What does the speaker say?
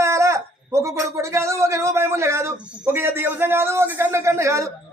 ఒక కొడుకు కొడుకు కాదు, ఒక రూపాయి ముళ్ళ కాదు, ఒక ఎద్దు వ్యవసాయం కాదు, ఒక కన్ను కన్ను కాదు.